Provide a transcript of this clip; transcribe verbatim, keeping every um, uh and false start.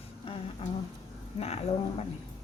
อ่าเอาหน้าลงบัดนี้